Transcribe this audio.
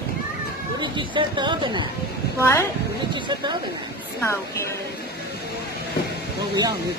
Where did you set the oven at? What? Where did you set the oven at? Smoking. Well, we all need.